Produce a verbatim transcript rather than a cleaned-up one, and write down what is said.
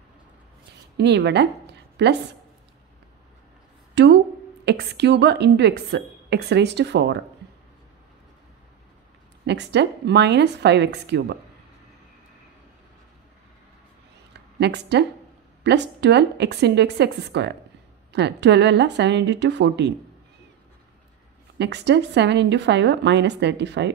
ഇനി ഇവിടെ plus two x cube into x x raise to four. Next minus five x cube. Next plus twelve x into x x square. Twelve അല്ല, seven into two fourteen. Next seven into five minus thirty five.